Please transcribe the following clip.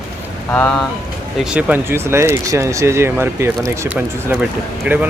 हा 125ला आहे, 180 याची MRP आहे, पण 125ला भेटेल. इकडे पण.